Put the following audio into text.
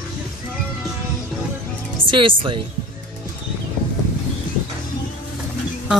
Seriously.